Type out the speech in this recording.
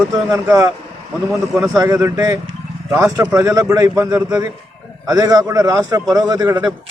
ప్రభుత్వం కనుక ముందు ముందు కొనసాగేది ఉంటే రాష్ట్ర ప్రజలకు కూడా ఇబ్బంది జరుగుతుంది. అదే కాకుండా రాష్ట్ర పురోగతి కూడా, అంటే